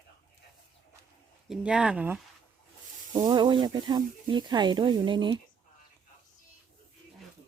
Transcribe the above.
กินยากเหรอ โอ้ยโอ้ยอย่าไปทำ มีไข่ด้วยอยู่ในนี้